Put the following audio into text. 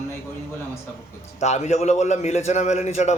অন্যায় করিনি বলে আমার সাপোর্ট করছে। তা আমি যেগুলো বললাম মিলেছে না মেলেনি সেটা।